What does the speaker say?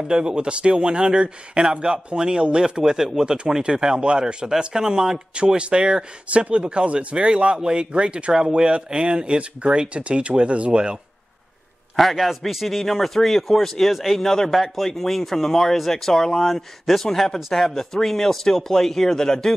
Dove it with a steel 100, and I've got plenty of lift with it with a 22-pound bladder. So that's kind of my choice there, simply because it's very lightweight, great to travel with, and it's great to teach with as well. All right, guys, BCD number 3, of course, is another backplate and wing from the Mares XR line. This one happens to have the 3 mil steel plate here that I do